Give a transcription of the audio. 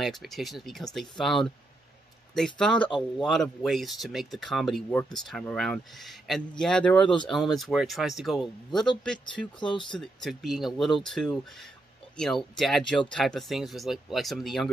Expectations because they found a lot of ways to make the comedy work this time around. And yeah, there are those elements where it tries to go a little bit too close to being a little too, you know, dad joke type of things with like some of the younger